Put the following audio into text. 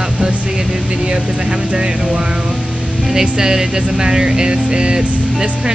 Posting a new video because I haven't done it in a while, and they said it doesn't matter if it's this kind.